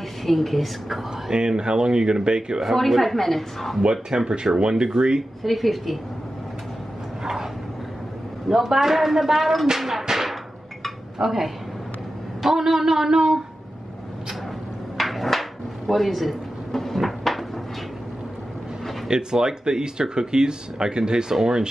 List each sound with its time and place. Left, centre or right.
0.2 s a woman's voice: centre
1.3 s speech: centre
2.6 s a woman's voice: centre
3.8 s speech: centre
5.4 s a woman's voice: centre
8.5 s speech: centre
15.0 s a sound: centre
15.9 s drawer open or close: centre
19.0 s speech: centre